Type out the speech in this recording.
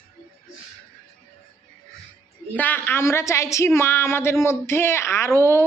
তা আমরা চাইছি মা আমাদের মধ্যে আরও।